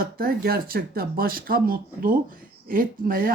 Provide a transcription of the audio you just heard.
Gerçekte başka mutlu etmeye.